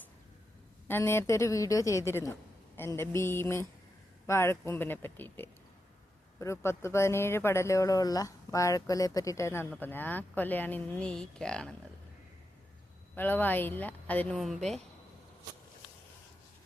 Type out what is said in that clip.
ഞാൻ നേരത്തെ ഒരു വീഡിയോ ചെയ്തിരുന്നു എന്റെ ബീം വാഴക്കൂമ്പിനെ പറ്റിയിട്ട്. ഒരു 10-17 പടലോളമുള്ള വാഴക്കൊലയെ പറ്റിയിട്ടായിരുന്നു അന്ന് പറഞ്ഞത്. ആ കൊലയാണ് ഇന്ന് ഈ കാണുന്നത്. വിളവായില്ല, അതിനു മുമ്പേ.